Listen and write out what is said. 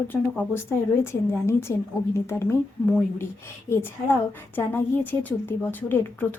সংকটজনক অবস্থায় রয়েছেন জানিয়েছেন অভিনেতার মেয়ে ময়ূরী। এছাড়াও জানা গিয়েছে, চলতি বছরের প্রথম।